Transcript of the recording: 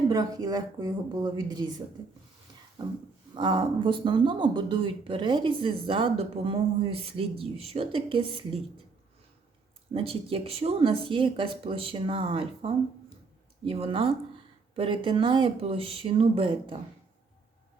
Ребрах і легко його було відрізати. А в основному будують перерізи за допомогою слідів. Що таке слід? Значить, якщо у нас є якась площина альфа, і вона перетинає площину бета.